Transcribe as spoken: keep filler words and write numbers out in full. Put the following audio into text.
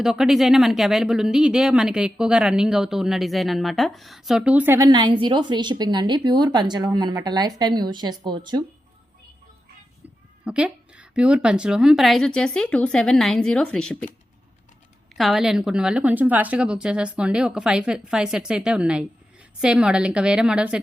ఇది ఒక డిజైన్ మనకి అవైలబుల్ ఉంది. ఇదే మనకి ఎక్కువగా రన్నింగ్ అవుతూ ఉన్న డిజైన్ అనమాట. So two seven nine zero free shipping అండి. ప్యూర్ పంచలోహం అనమాట. Life time use చేసుకోవచ్చు. Okay, pure పంచలోహం. ప్రైస్ వచ్చేసి two seven nine zero free shipping. కావాలి అనుకున్న వాళ్ళు కొంచెం ఫాస్ట్గా బుక్ చేసేసుకోండి. ఒక five five sets అయితే ఉన్నాయి సేమ్ మోడల్. ఇంకా వేరే మోడల్స్.